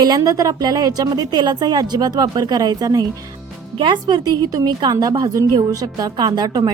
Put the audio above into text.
पहिल्यांदा तर आपल्याला याच्यामध्ये तेलाचाही अजिबात वापर करायचा नाही. गॅसवरतीही तुम्ही कांदा भाजून घेऊ शकता. कांदा, टोमॅटो.